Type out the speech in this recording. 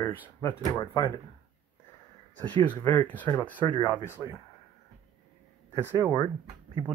Not anywhere I'd find it. So she was very concerned about the surgery, obviously. Didn't say a word. People